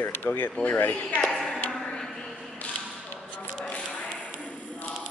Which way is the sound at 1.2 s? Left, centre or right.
Centre.